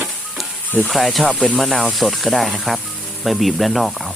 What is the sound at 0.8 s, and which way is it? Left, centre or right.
Speech, centre.